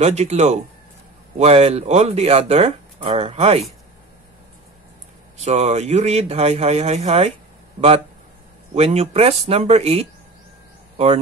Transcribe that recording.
Logic low, while all the other are high. So you read high, high, high, high, but when you press number 8 or